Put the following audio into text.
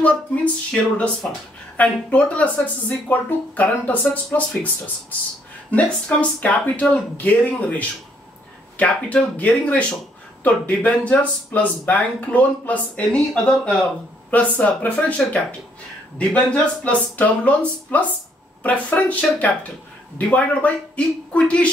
Worth means shareholders fund, and total assets is equal to current assets plus fixed assets. Next comes capital gearing ratio. Capital gearing ratio. So debentures plus bank loan plus any other plus preferential capital. Debentures plus term loans plus preferential capital divided by equity.